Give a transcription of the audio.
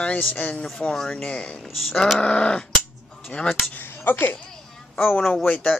Eyes and 4 names. Damn it. Okay. Oh no, wait, that.